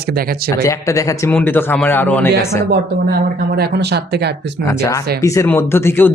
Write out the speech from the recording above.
আজকে দেখাচ্ছি ভাই। আচ্ছা, একটা দেখাচ্ছি, মুন্ডি তো খামারে আরো অনেক আছে। বর্তমানে আমার খামারে এখনো 7 থেকে 8 পিস মুন্ডি আছে। 8 পিসের মধ্য থেকেও।